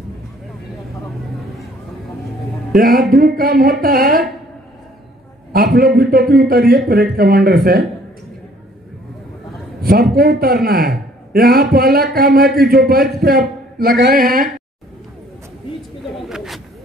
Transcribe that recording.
यहाँ दो काम होता है। आप लोग भी टोपी उतारिए परेड कमांडर से, सबको उतारना है। यहाँ पहला काम है कि जो बेंच पे आप लगाए हैं।